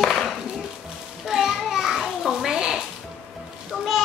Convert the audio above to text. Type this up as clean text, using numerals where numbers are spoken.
ตัวอะไร ของแม่ ของแม่